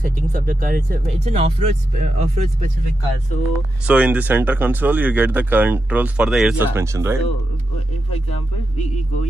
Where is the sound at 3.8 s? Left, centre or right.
Centre.